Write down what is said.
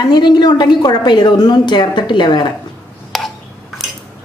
നീരെങ്കിലും ഉണ്ടെങ്കിൽ കുഴപ്പമില്ല, ഇതൊന്നും ചേർത്തിട്ടില്ല വേറെ.